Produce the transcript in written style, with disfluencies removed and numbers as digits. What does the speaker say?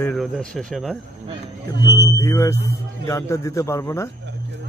রোজার শেষে না, কিন্তু ভিউয়ার্স গানটা দিতে পারবো না।